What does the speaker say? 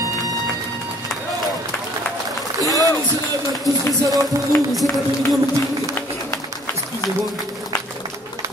Et messieurs, dames, tout spécialement pour vous, cet après-midi au looping. Excusez-moi.